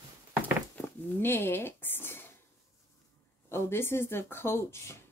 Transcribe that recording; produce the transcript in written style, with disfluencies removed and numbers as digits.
Next. Oh, this is the Coach.